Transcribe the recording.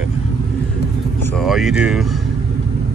So all you do